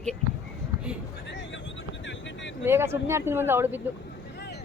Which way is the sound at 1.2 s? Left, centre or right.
Left.